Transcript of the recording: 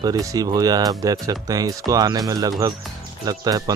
Receive हो गया है, आप देख सकते हैं। इसको आने में लगभग लगता है।